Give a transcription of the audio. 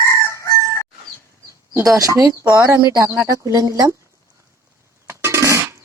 10 minute পর আমি ঢাকনাটা খুলে নিলাম।